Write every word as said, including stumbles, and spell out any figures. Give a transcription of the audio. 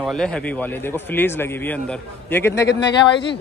वाले हैवी वाले, देखो फ्लीज लगी हुई है अंदर। ये कितने कितने के हैं भाई जी?